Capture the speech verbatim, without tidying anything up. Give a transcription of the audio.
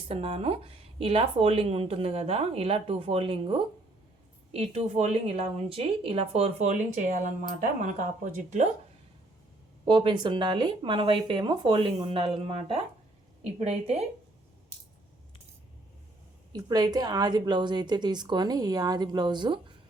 చూపిస్తున్నాను. ఇలా ఫోల్డింగ్ ఉంటుంది కదా, ఇలా టూ ఫోల్డింగు, ఈ టూ ఫోల్డింగ్ ఇలా ఉంచి ఇలా ఫోర్ ఫోల్డింగ్ చేయాలన్నమాట. మనకు ఆపోజిట్లో ఓపెన్స్ ఉండాలి, మన వైపు ఏమో ఫోల్డింగ్ ఉండాలన్నమాట. ఇప్పుడైతే ఇప్పుడైతే ఆది బ్లౌజ్ అయితే తీసుకొని ఈ ఆది బ్లౌజు.